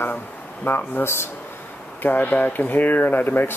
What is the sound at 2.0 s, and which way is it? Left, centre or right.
Speech, left.